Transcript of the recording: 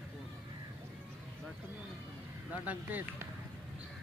دا کوم یو؟ دا ډنګ تیز.